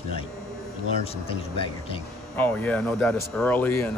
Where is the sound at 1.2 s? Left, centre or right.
Centre.